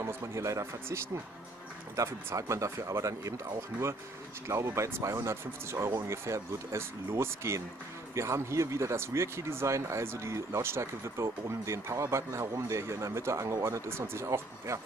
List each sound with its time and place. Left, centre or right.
0.0 s speech: right